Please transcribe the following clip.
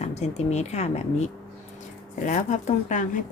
3 เซนติเมตรค่ะแบบนี้ เสร็จแล้วพับตรงกลางให้